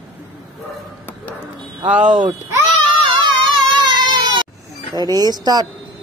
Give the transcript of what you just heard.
Out. Ready, start.